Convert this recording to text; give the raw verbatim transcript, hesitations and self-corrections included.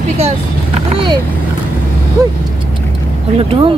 Pikas. Three. Uy. Hala dong.